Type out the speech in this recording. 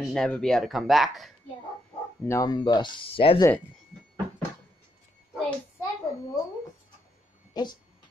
Never be able to come back. Yeah. Number 7. There's 7 rules. There's